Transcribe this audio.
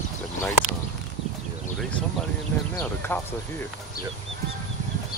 At nighttime. Yeah. Well, they somebody in there now. The cops are here. Yep.